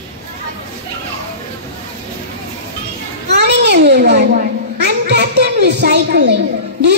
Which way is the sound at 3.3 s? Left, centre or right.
Right.